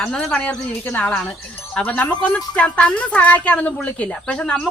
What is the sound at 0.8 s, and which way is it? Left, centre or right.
A woman's voice, left.